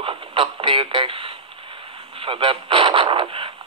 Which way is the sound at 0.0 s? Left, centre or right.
Right.